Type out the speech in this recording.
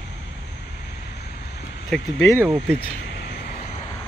Take the video or picture?